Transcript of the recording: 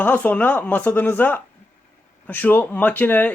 Daha sonra masadınıza şu makine.